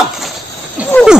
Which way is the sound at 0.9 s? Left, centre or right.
Centre.